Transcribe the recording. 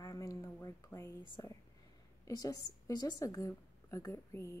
In the workplace, or it's just a good read.